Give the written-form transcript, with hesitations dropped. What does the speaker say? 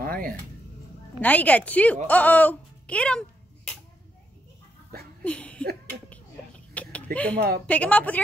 Lion. Now you got two. Uh-oh. Get him. Pick him up. Pick him up with your